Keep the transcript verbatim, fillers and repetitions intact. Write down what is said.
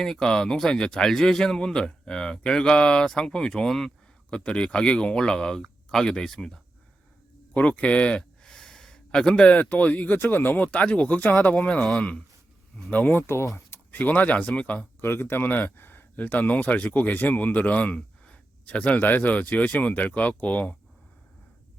그러니까 농사 이제 잘 지으시는 분들, 예, 결과 상품이 좋은 것들이 가격이 올라가게 돼 있습니다. 그렇게. 아 근데 또 이것저것 너무 따지고 걱정하다 보면은 너무 또 피곤하지 않습니까? 그렇기 때문에 일단 농사를 짓고 계시는 분들은 최선을 다해서 지으시면 될 것 같고.